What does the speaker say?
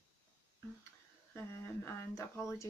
And apologies.